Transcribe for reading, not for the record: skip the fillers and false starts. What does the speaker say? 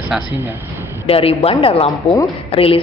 Prestasinya. Dari Bandar Lampung, Rilis.